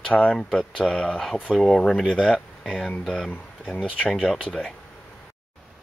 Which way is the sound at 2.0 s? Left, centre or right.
Centre.